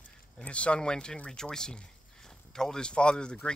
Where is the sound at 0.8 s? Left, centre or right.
Centre.